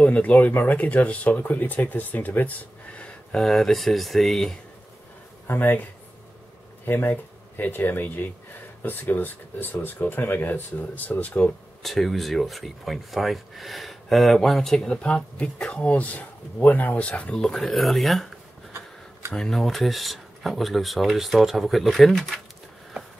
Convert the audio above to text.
In the glory of my wreckage, I just thought I'd quickly take this thing to bits. This is the Hameg, H-A-M-E-G, oscilloscope, 20 megahertz oscilloscope, 203.5. Why am I taking it apart? Because when I was having a look at it earlier, I noticed that was loose, so I just thought I'd have a quick look in.